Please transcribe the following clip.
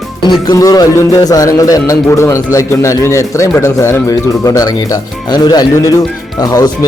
നിൽക്കുന്നതോറും അല്ലുവിന്റെ സാധനങ്ങളുടെ എണ്ണം കൂടുതൽ മനസ്സിലാക്കിക്കൊണ്ട് അല്ലുവിനെ എത്രയും പെട്ടെന്ന് സാധനം മേടിച്ചു കൊടുക്കൊണ്ട് ഇറങ്ങിയിട്ടാണ്. അങ്ങനെ ഒരു അല്ലുവിന്റെ ഒരു ഹൗസ്.